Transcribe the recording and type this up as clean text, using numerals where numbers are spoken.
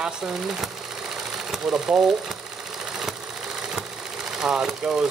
Fastened with a bolt that goes